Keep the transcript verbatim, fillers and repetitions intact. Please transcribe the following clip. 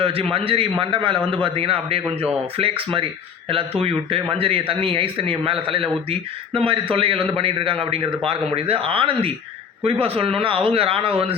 வச்சு மஞ்சரி மண்டை மேலே வந்து பார்த்தீங்கன்னா அப்படியே கொஞ்சம் ஃப்ளேக்ஸ் மாதிரி எல்லாம் தூவி விட்டு, மஞ்சரியை தண்ணி, ஐஸ் தண்ணியை மேலே தலையில் ஊற்றி இந்த மாதிரி தொல்லைகள் வந்து பண்ணிட்டு இருக்காங்க அப்படிங்கிறது பார்க்க முடியுது. ஆனந்தி குறிப்பாக சொல்லணும்னா அவங்க ராணாவை வந்து.